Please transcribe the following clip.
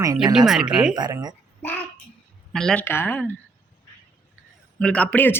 எப்படிம்மா இருக்கு? பாருங்க. நல்லா இருக்கா உங்களுக்கு? அப்படியே வச்சு.